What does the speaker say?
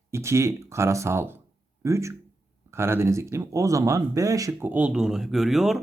2 karasal, 3 Karadeniz iklimi. O zaman B şıkkı olduğunu görüyor.